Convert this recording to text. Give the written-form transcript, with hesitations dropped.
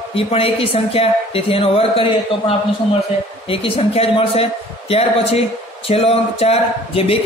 એ પણ એકી સંખ્યા, તેથી એનો વર્ગ કરીએ તો પણ આપણને શું મળશે? એકી સંખ્યા જ મળશે. ત્યાર પછી છેલ્લો અંક 4, જે બેકી.